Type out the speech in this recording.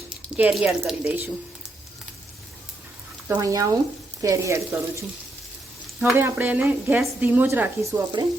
કેરી add કરી દઈશું. તો અહીંયા હું કેરી એડ કરું છું. હવે આપણે એને ગેસ ધીમો જ રાખીશું આપણે.